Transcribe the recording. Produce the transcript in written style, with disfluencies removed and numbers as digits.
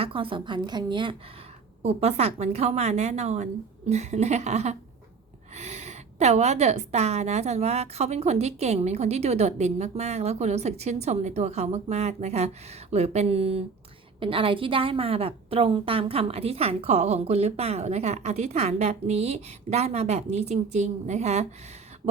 ความสัมพันธ์ครั้งนี้ อุปสรรคมันเข้ามาแน่นอน นะคะ แต่ว่า The Star นะอาจารย์ว่าเขาเป็นคนที่เก่ง เป็นคนที่ดูโดดเด่นมากๆ แล้วคุณรู้สึกชื่นชมในตัวเขามากๆนะคะ หรือเป็นอะไรที่ได้มาแบบตรงตามคำอธิษฐานขอของคุณหรือเปล่านะคะ อธิษฐานแบบนี้ได้มาแบบนี้จริงๆนะคะ